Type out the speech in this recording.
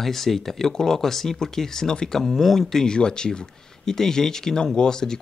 Receita. Eu coloco assim porque senão fica muito enjoativo. E tem gente que não gosta de